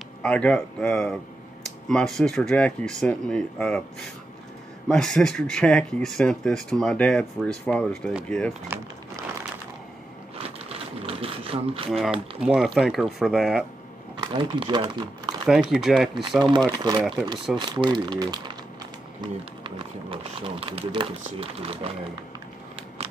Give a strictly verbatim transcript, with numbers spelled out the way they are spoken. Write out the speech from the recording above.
I got, uh, my sister Jackie sent me, uh, my sister Jackie sent this to my dad for his Father's Day gift. You wanna get you some? And I want to thank her for that. Thank you, Jackie. Thank you, Jackie, so much for that. That was so sweet of you. Can you, I can't really show them too good. They can see it through the bag.